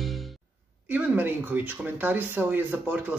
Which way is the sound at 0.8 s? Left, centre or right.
Right.